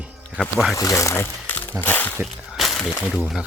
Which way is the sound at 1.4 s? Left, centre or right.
Left.